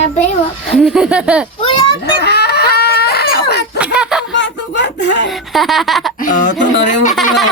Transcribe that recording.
Uy, apit! Bato, bato. Oh, tulo rin mo tulo.